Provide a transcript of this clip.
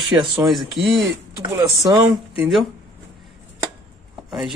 Fiações aqui, tubulação, entendeu? Aí.